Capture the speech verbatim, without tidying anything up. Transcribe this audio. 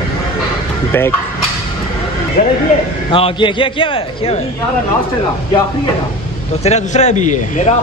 Bag. हाँ किया किया किया है किया है यार, लास्ट है ना, ये आखिरी है ना, तो तेरा दूसरा है अभी ये। मेरा।